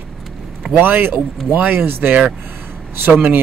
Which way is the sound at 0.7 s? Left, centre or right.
Right.